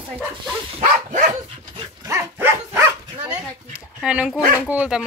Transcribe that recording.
Hän on kunnon kulta.